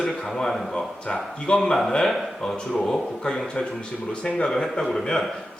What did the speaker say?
강화하는 것. 자, 이것만을 주로 국가경찰 중심으로 생각을 했다 그러면.